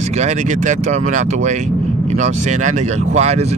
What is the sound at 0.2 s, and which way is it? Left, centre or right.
Speech, right.